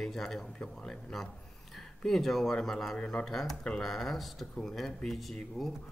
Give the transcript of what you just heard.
Danger အရောင်ဖြစ်သွားလိမ့်မယ်နော်။ပြီးရင်ကျွန်တော်ဟိုဒီမှာလာပြီးတော့နောက်ထပ် class တစ်ခုနဲ့ bg ကို